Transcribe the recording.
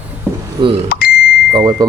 ออกไปประ